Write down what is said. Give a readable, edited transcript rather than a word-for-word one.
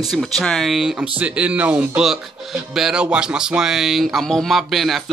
See my chain, I'm sitting on buck. Better watch my swing. I'm on my Ben.